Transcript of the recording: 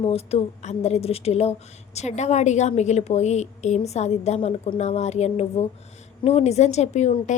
మోస్తూ అందరి దృష్టిలో చెడ్డవాడిగా మిగిలిపోయి ఏం సాధిద్దామనుకున్నావు ఆర్యన్ నువ్వు? నువ్వు నిజం చెప్పి ఉంటే.